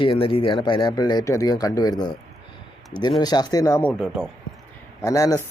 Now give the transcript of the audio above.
ചെയ്യുന്ന രീതിയാണ് പൈനാപ്പിളിൽ ഏറ്റവും അധികം കണ്ടുവരുന്നത്. ഇതിനൊരു ശാസ്ത്രീയ നാമമുണ്ട് കേട്ടോ, അനാനസ്.